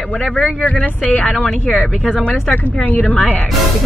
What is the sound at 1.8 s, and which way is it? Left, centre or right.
Speech, centre.